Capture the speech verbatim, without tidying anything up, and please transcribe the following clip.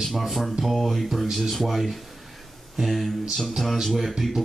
It's my friend Paul, he brings his wife, and sometimes we have people.